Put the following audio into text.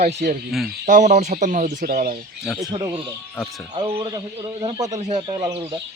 পাইছি আর কি, তাও মোটামুটি 57,200 টাকা লাগে এই ছোট গরুটা। আচ্ছা। আর ওটা ধরেন 45,000 টাকা লাল গরুটা।